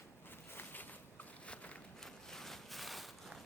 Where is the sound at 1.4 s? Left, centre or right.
Left.